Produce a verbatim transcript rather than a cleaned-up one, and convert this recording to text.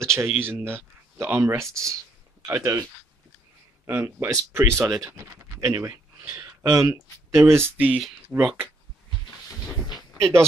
The chair using the, the armrests. I don't, um, but it's pretty solid anyway. Um, there is the rock. It does.